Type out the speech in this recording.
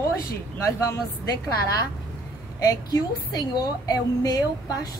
Hoje nós vamos declarar que o Senhor é o meu pastor.